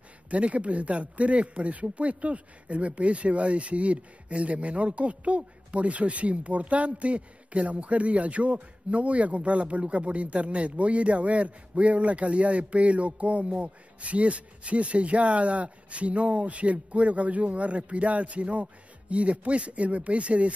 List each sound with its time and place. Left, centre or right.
0.3 s speech: right